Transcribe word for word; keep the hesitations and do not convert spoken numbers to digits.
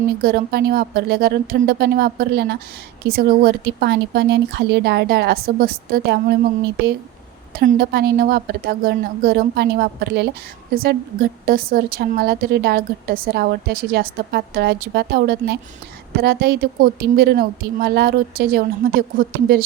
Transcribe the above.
मी गरम पाणी वापरलं, कारण थंड पाणी वापरलं ना की सगळं वरती पाणी पाणी आणि खाली डाळ डाळ असं बसतं. त्यामुळे मग मी ते थंड पाणी न वापरता गण गरम पाणी वापरलेलं आहे. त्याचं घट्टसर छान, मला तरी डाळ घट्टसर आवडते, अशी जास्त पातळ अजिबात आवडत नाही. तर आता इथे कोथिंबीर नव्हती, मला रोजच्या जेवणामध्ये कोथिंबीर.